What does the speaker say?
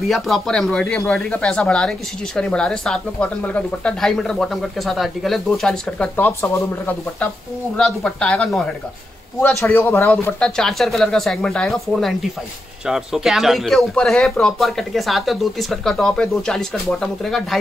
भैया proper embroidery, embroidery का पैसा बढ़ा रहे हैं, किसी चीज का नहीं बढ़ा रहे। साथ में कॉटन मल का दुपट्टा, 2.5 metre bottom cut के साथ आर्टिकल है, 240 कट का टॉप, 2.25 मीटर का दुपट्टा, पूरा दुपट्टा आएगा 9 हेड का, पूरा छड़ियों का भरा हुआ दुपट्टा, 4-4 कलर का सेगमेंट आएगा, 495। 495 कैमरिक के ऊपर है, प्रॉपर कट के साथ है, 230 कट का टॉप है, 240 कट बॉटम उतरेगा, 2.5।